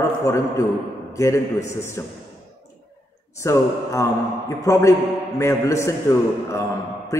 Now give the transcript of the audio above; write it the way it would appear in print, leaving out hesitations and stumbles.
For him to get into his system. So you probably may have listened to